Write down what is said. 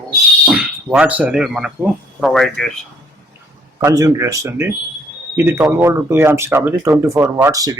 Watts అదే మనకు provide చేస్తుంది, కన్జ్యూమ్ చేస్తుంది. ఇది 12 వోల్ట్ 2 యాంప్స్ కాబట్టి 24 వాట్స్.